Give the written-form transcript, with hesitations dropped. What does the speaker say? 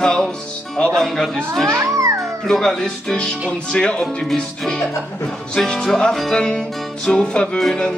Haus, avantgardistisch, pluralistisch und sehr optimistisch, sich zu achten, zu verwöhnen.